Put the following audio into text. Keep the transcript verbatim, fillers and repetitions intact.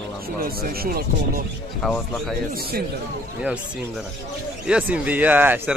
شو شو la couleur. شحال واصله خا ياسين؟ ستين درهم. مية وستين درهم. ياسين بياع.